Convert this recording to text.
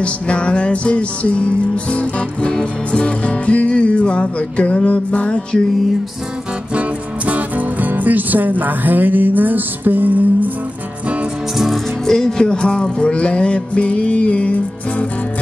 It's not as it seems. You are the girl of my dreams. You set my head in a spin. If your heart will let me in.